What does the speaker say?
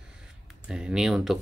Nah, ini untuk